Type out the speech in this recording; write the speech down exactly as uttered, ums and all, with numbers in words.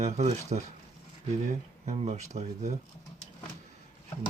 Arkadaşlar, biri en baştaydı. Şimdi.